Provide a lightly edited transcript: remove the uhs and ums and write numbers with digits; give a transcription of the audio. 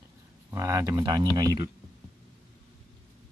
わあ、でもダニがいる。